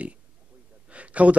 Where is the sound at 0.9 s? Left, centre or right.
Right.